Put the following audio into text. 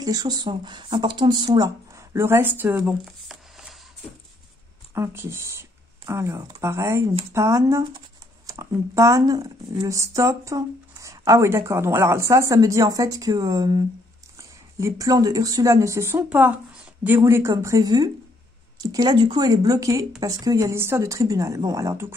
Les choses sont importantes sont là. Le reste, bon. Ok. Alors, pareil, une panne. Une panne, le stop. Ah oui, d'accord. Donc, alors ça me dit en fait que les plans de Ursula ne se sont pas déroulés comme prévu. Et que là, du coup, elle est bloquée parce qu'il y a l'histoire de tribunal. Bon, alors, du coup,